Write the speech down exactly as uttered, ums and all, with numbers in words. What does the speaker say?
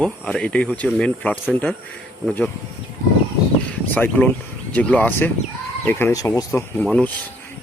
আর এটাই হচ্ছে main flood centre, মানে সাইক্লোন যেগুলো আসে, এখানে সমস্ত মানুষ।